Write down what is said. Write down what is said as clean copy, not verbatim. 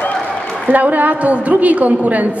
Laureatów drugiej konkurencji.